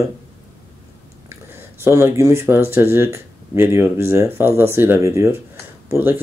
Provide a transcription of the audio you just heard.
Sonra gümüş parçacık veriyor bize. Fazlasıyla veriyor. Buradaki